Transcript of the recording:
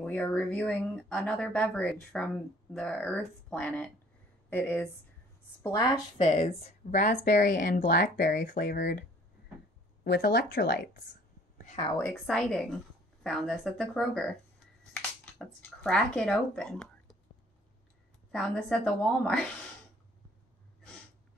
We are reviewing another beverage from the Earth planet. It is Splash Fizz, raspberry and blackberry flavored with electrolytes. How exciting. Found this at the Kroger. Let's crack it open. Found this at the Walmart.